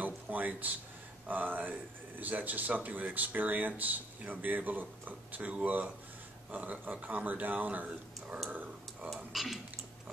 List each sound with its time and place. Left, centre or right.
0.0 s a sound: right
1.2 s speech: right
5.4 s speech: right
9.1 s speech: centre